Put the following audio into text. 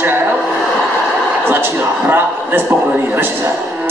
Začíná hra Nespokojený režisér.